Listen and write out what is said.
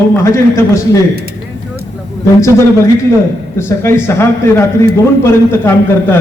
महाजन इथं बसले, त्यांचं जर बघितलं तर सकाळी 6 ते रात्री 2 पर्यंत काम करतात.